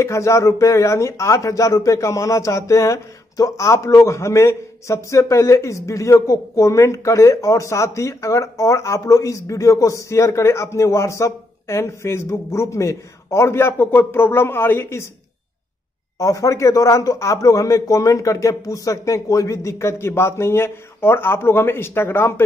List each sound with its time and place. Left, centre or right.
0.0 s speech: left
16.2 s speech: left